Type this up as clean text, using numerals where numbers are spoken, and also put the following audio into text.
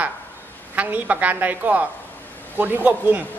ทั้งนี้ประการใดก็ คนที่ควบคุม